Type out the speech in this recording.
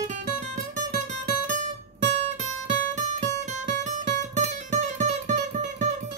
(no speech)